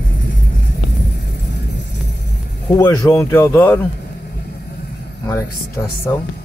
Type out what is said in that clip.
Rua João Teodoro. Olha que situação.